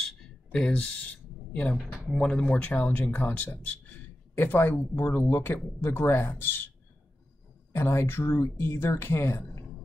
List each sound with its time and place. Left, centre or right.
0.0 s a sound: centre
2.1 s a man's voice: centre; by 6.7 s left
7.7 s speech: left